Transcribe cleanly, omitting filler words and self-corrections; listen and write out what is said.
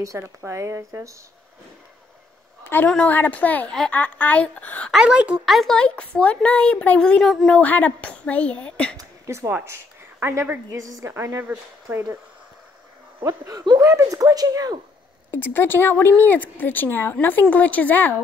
You said to play like this. I don't know how to play. I like Fortnite, but I really don't know how to play it. Just watch. I never used this gun. I never played it. What? Look what happens! Glitching out. It's glitching out. What do you mean it's glitching out? Nothing glitches out.